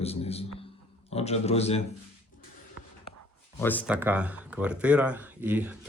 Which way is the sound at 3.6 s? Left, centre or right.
Centre.